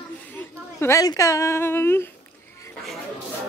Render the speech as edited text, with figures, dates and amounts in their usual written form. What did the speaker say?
Welcome.